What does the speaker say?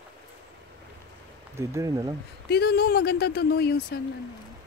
Dito na lang. Dito no, maganda doon no, yung sun ano.